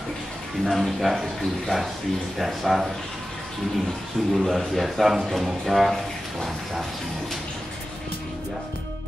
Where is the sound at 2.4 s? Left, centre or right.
Centre.